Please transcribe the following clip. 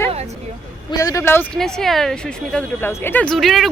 পূজা দুটো ব্লাউজ কিনেছে আর সুস্মিতা দুটো ব্লাউজ। এটা জুডিওর।